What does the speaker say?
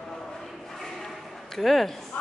Good.